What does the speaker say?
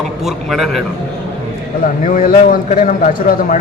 ಪೂರ್ಕ್ ಮಾಡ್ಯಾರ ಹೇಳ್ರಿ. ಅಲ್ಲ, ನೀವು ಎಲ್ಲ ಒಂದ್ ಕಡೆ ನಮ್ಗೆ ಆಶೀರ್ವಾದ ಮಾಡಿ.